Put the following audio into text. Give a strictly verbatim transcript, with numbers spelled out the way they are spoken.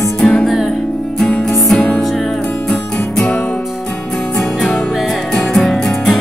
Another soldier on the road to nowhere.